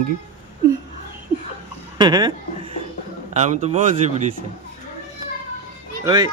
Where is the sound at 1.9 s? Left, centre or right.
Centre.